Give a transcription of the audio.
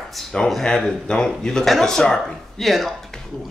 Don't have it. Don't you look like a Sharpie? Yeah. No,